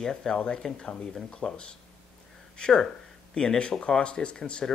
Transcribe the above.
EFL that can come even close. Sure, the initial cost is considerable.